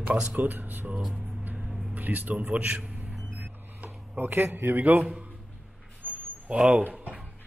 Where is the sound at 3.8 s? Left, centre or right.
Right.